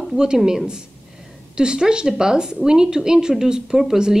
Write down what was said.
What it means. To stretch the pulse, we need to introduce purposely